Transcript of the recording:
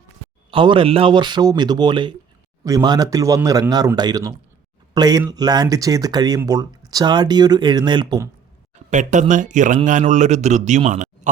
അവർ എല്ലാ വർഷവും ഇതുപോലെ വിമാനത്തിൽ വന്നിറങ്ങാറുണ്ടായിരുന്നു. പ്ലെയിൻ ലാൻഡ് ചെയ്ത് കഴിയുമ്പോൾ ചാടിയൊരു എഴുന്നേൽപ്പും പെട്ടെന്ന് ഇറങ്ങാനുള്ളൊരു ധൃതിയുമാണ്.